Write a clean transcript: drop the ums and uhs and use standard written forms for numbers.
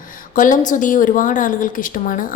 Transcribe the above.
കൊല്ലം സുധിയെ ഒരുപാട് ആളുകൾക്ക് ഇഷ്ടമാണ്.